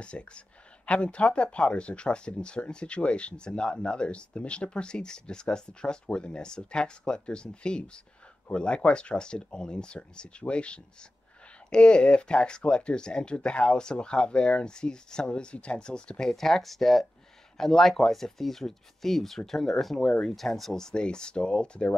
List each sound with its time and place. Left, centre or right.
0.0 s speech: left; by 20.0 s centre
20.0 s speech: centre
20.2 s speech: centre; by 21.9 s left